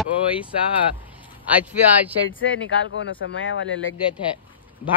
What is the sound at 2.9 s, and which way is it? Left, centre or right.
Speech, left.